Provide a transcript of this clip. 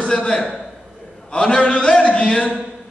Said that. I'll never do that again.